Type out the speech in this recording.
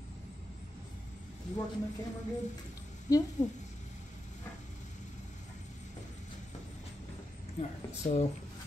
You working that camera good? Yeah. All right, so.